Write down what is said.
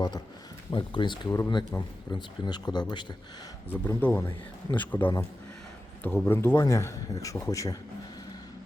Ми, як український виробник, нам, в принципі, не шкода. Бачите, забрендований. Не шкода нам того брендування, якщо хоче.